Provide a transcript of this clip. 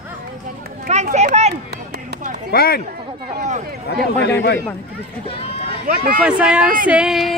Fan, save, Fan. Fan. Ya, bang, jangan bang. Lufan sayang, save.